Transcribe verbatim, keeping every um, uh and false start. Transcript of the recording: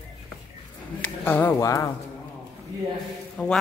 Oh, wow. Yeah. Oh, wow.